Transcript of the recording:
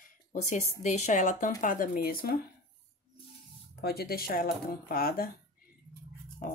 Você deixa ela tampada mesmo. Pode deixar ela tampada. Ó.